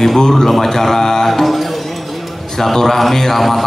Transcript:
Hibur dalam acara silaturahmi ramah.